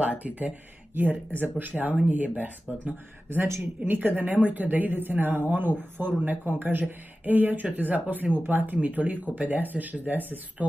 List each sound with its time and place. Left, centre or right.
0.0 s speech: right
0.9 s a woman's voice: right